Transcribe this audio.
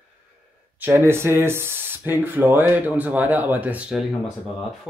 Genesis, Pink Floyd und so weiter, aber das stelle ich nochmal separat vor.